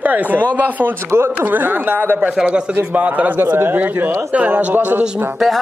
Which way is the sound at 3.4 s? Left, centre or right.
Right.